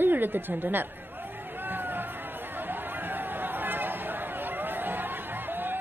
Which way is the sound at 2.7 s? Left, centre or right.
Right.